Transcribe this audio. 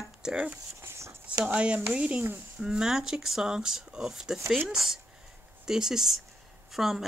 Chapter. So I am reading Magic Songs of the Finns. This is from